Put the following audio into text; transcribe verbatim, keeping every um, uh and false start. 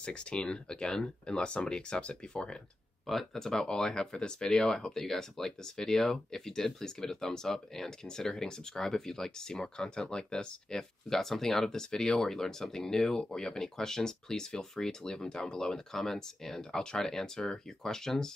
sixteen again, unless somebody accepts it beforehand. But that's about all I have for this video. I hope that you guys have liked this video. If you did, please give it a thumbs up and consider hitting subscribe if you'd like to see more content like this. If you got something out of this video or you learned something new or you have any questions, please feel free to leave them down below in the comments and I'll try to answer your questions.